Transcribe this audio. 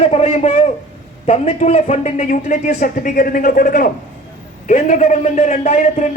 പറയുമ്പോൾ തന്നിട്ടുള്ള ഫണ്ടിന്റെ യൂട്ടിലിറ്റി സർട്ടിഫിക്കറ്റ് നിങ്ങൾ കൊടുക്കണം. കേന്ദ്ര ഗവൺമെന്റ് 2002.